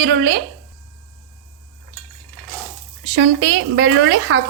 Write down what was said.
ಈರುಳ್ಳಿ, ಶುಂಠಿ, ಬೆಳ್ಳುಳ್ಳಿ.